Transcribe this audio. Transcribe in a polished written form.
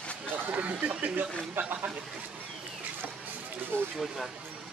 ងើបងើបបានអូជួយមក។